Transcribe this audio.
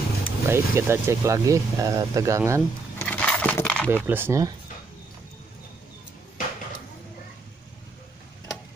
Baik, kita cek lagi tegangan B plusnya.